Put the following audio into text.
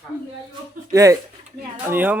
เอ้ย อันนี้เฮา